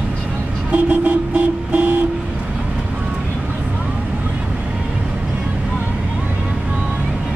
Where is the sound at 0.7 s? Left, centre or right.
Right.